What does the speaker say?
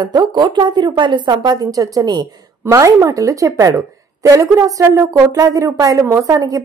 కోట్లాది రూపాయలు సంపాదించొచ్చని మాయమాటలు చెప్పాడు. తెలుగు రాష్ట్రాల్లో కోట్లాది రూపాయలు మోసానికి